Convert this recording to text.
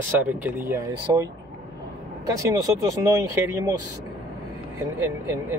Sabe qué día es hoy. Casi nosotros no ingerimos en